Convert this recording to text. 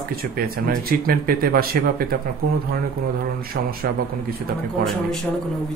কিছু পেয়েছেন, মানে ট্রিটমেন্ট পেতে বা সেবা পেতে আপনার কোনো ধরনের সমস্যা বা কোনো কিছুতে আপনি পড়েননি? সমস্যা, কোনো।